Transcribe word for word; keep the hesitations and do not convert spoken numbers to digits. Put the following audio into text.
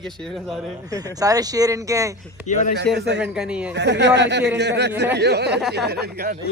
के शेर हैं सारे। सारे शेर इनके हैं। ये वाला शेर सिर्फ इनका नहीं है, ये वाला शेर इनका नहीं है।